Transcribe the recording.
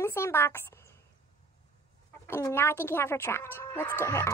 The same box. And now I think you have her trapped. Let's get her out.